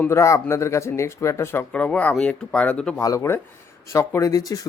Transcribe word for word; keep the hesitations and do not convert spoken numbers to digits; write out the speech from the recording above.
বন্ধুরা, আপনাদের কাছে নেক্সট পেয়ারটা শখ করাবো। আমি একটু পায়রা দুটো ভালো করে শখ করে দিচ্ছি।